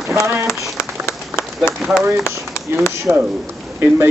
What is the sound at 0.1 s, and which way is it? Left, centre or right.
Rain on surface, right.